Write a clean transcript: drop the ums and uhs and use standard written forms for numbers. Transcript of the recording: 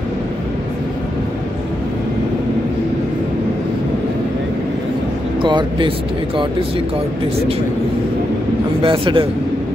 कार्टिस्ट, एक आर्टिस्ट, एक artist ambassador.